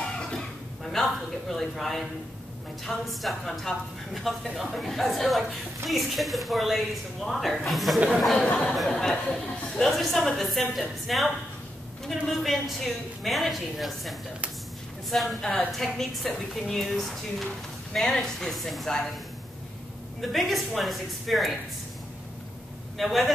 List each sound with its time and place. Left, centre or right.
0.0 s a woman's voice: centre
20.2 s a woman's voice: centre
22.9 s a woman's voice: centre